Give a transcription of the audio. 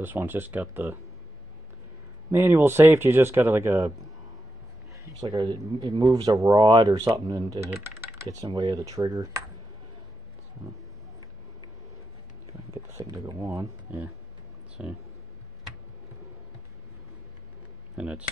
This one's just got the manual safety, just got like a, it's like a, it moves a rod or something and it gets in the way of the trigger. So, if I can get the thing to go on, yeah. See, and it's